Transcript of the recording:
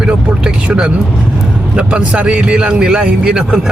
Pinoproteksyonan na pansarili lang nila, hindi naman.